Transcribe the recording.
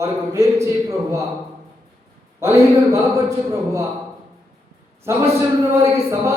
వారికి మేలు చేయి ప్రభువా. బలహీనలు బలపరచు ప్రభువా. సమస్యలు ఉన్న వారికి.